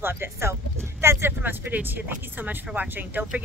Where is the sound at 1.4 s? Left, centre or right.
Right.